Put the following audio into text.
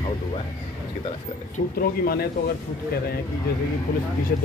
Out हुआ है, उसकी तलाश कर रहे हैं। सूत्रों की माने तो अगर सूत्र कह रहे हैं कि जैसे कि पुलिस पीछे।